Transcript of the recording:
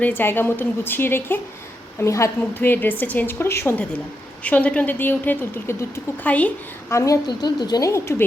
জায়গা মতন গুছিয়ে রেখে আমি হাত মুখ ধুয়ে ড্রেসটা চেঞ্জ করে সন্ধে দিলাম। সন্ধে টন্ধে দিয়ে উঠে তুলতুলকে দুধটুকু খাইয়ে আমি আর তুলতুল দুজনেই একটু।